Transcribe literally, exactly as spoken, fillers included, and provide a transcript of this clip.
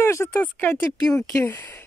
Тоже таскать опилки.